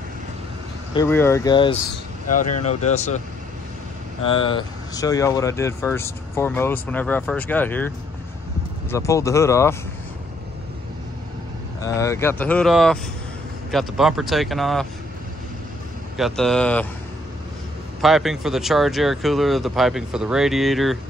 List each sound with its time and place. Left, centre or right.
0.9 s speech: centre
4.2 s speech: centre
8.9 s speech: centre
11.8 s speech: centre
16.2 s speech: centre
18.0 s speech: centre